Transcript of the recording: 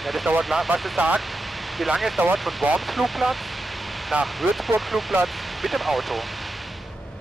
Ja, das dauert, was es sagt, wie lange es dauert von Worms Flugplatz nach Würzburg Flugplatz mit dem Auto.